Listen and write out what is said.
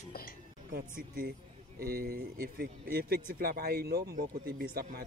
Kantite efektif la pa enòm bò kote BSAP.